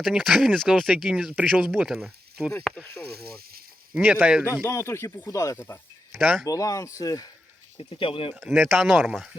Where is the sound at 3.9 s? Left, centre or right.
Right.